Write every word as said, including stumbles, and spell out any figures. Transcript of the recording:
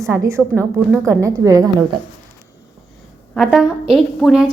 साधी स्वप्न पूर्ण करण्यात वेळ घालवतात. आता एक पुण्याच्या.